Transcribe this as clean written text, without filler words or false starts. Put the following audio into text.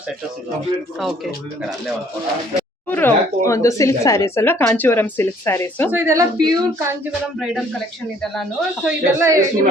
Okay, ಒಂದು silk saris ಅಲ್ವಾ? Kanjeevaram silk saris. So ಇದೆಲ್ಲ pure Kanjeevaram bridal collection ಇದೆಲ್ಲಾನು. So ಇದೆಲ್ಲ.